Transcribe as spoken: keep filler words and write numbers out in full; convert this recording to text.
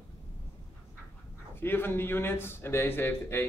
Vier van die units en deze heeft één.